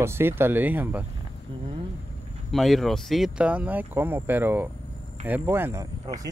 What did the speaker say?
Rosita le dije, va. Maíz rosita, no es como, pero es bueno.